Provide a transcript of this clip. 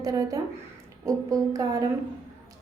తర్వాత ఉప్పు, కారం.